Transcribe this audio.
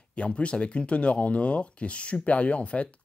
Et en plus avec une teneur en or qui est supérieure en fait